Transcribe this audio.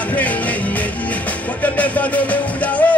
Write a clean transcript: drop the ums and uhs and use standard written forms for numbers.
But them never know me woulda.